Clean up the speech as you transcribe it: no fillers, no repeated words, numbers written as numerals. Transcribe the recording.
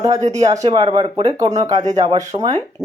যদি আসে বারবার করে কোনো কাজে যাওয়ার সময়।